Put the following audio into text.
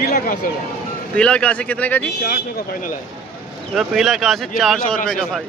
पीला कासर है। पीला कासे कितने का जी? 400 का फाइनल है। ये पीला कासे 400 रुपये का।